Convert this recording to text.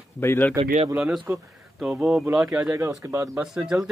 भाई लड़का गया बुलाने उसको, तो वो बुला के आ जाएगा। उसके बाद बस चलते।